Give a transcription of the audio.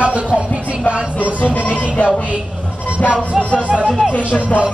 Have the competing bands, they will soon be making their way down to the first adjudication point.